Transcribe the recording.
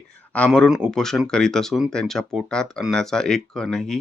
आमरण उपोषण करीत असून त्यांच्या पोटात अन्नाचा एक कणही.